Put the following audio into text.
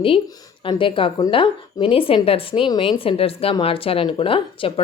అంతేకాకుండా mini సెంటర్స్ని main సెంటర్స్గా మార్చాలని కూడా చెప్పడం.